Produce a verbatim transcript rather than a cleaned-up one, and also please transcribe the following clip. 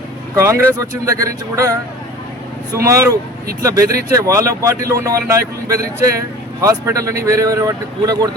కాంగ్రెస్ వచ్చిన దగ్గర నుంచి కూడా సుమారు ఇట్లా బెదిరించే, వాళ్ళ పార్టీలో ఉన్న వాళ్ళ నాయకులను బెదిరించే హాస్పిటల్ అని వేరే వేరే వాటిని కూలగొడతా.